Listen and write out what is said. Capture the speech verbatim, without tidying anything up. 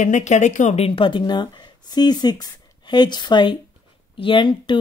என்ன கிடைக்கும் அப்படின்னு பார்த்தீங்கன்னா C six H five N two.